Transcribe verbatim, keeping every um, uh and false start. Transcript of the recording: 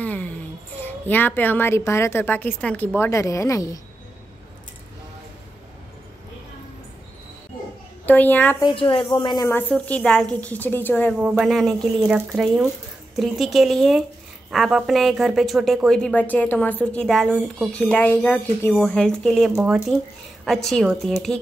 यहाँ पे हमारी भारत और पाकिस्तान की बॉर्डर है ना ये। तो यहाँ पे जो है वो मैंने मसूर की दाल की खिचड़ी जो है वो बनाने के लिए रख रही हूँ धृति के लिए। आप अपने घर पे छोटे कोई भी बच्चे हैं तो मसूर की दाल उनको खिलाएगा, क्योंकि वो हेल्थ के लिए बहुत ही अच्छी होती है, ठीक।